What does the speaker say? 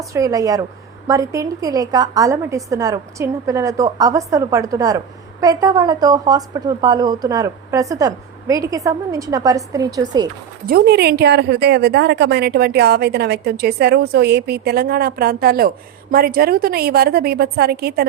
నిరాశ్రయులయ్యారు. మరి తిండికి లేక అలమటిస్తున్నారు. చిన్న పిల్లలతో అవస్థలు పడుతున్నారు. పెద్దవాళ్లతో హాస్పిటల్ పాలు అవుతున్నారు. ప్రస్తుతం వీటికి సంబంధించిన పరిస్థితిని చూసి జూనియర్ ఎన్టీఆర్ హృదయ విదారకమైనటువంటి ఆవేదన వ్యక్తం చేశారు. సో ఏపీ, తెలంగాణ ప్రాంతాల్లో మరి జరుగుతున్న ఈ వరద బీభత్సానికి తన